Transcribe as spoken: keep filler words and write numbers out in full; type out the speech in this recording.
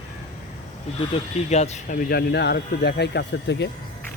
দুটো কি গাছ আমি জানি না, আর একটু দেখাই কাছের থেকে।